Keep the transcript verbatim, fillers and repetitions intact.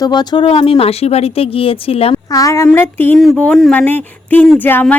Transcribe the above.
বছরও আমি মাসি বাড়িতে গিয়েছিলাম। আর আমরা তিন বোন, মানে তিন জামাই।